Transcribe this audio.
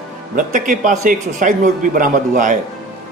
मृतक के पास से एक सुसाइड नोट भी बरामद हुआ है।